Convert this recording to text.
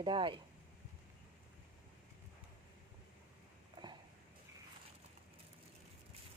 ได้